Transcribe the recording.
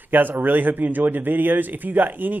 Guys, I really hope you enjoyed the videos. If you got any